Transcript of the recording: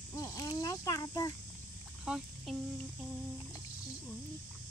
Mẹ em lấy chào chưa? Thôi em uống đi.